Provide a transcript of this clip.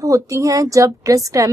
होती हैं जब।